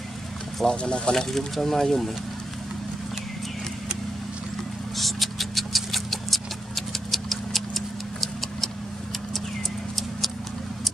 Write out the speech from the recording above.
ក្លោកនៅប៉ុណ្ណេះយំចុះមកយំ។